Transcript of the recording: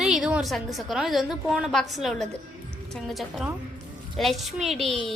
இதுவும் ஒரு சங்கு சக்கரம். இது வந்து போன பாக்ஸில் உள்ளது சங்கு சக்கரம். லட்சுமி டி.